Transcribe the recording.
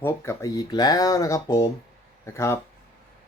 พบกับอีกแล้วนะครับผมนะครับ